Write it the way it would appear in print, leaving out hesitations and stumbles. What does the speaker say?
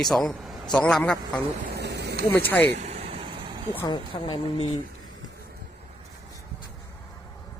สองลำครับฝั่งนู้น อู้ไม่ใช่ อู้ข้างในมันมี